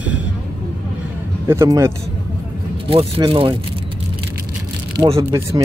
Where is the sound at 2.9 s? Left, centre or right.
Right.